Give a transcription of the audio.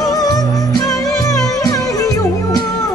哎呦。